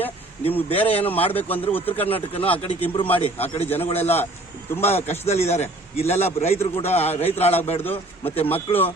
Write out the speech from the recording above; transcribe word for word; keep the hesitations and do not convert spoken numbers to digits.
ನಿಮ್ಗೆ ಬೇರೆ ಏನೋ ಮಾಡಬೇಕು ಅಂದ್ರೆ ಉತ್ತರ ಕರ್ನಾಟಕನ ಆ ಕಡೆಗೆ ಇಂಪ್ರೂವ್ ಮಾಡಿ. ಆ ಕಡೆ ಜನಗಳೆಲ್ಲ ತುಂಬಾ ಕಷ್ಟದಲ್ಲಿದ್ದಾರೆ. ಇಲ್ಲೆಲ್ಲ ರೈತರು ಕೂಡ, ರೈತರು ಹಾಳಾಗಬಾರ್ದು, ಮತ್ತೆ ಮಕ್ಕಳು.